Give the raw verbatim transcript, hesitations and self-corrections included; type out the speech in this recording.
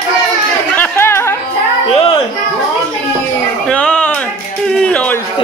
Jaj! Jaj! Jaj, Istenem!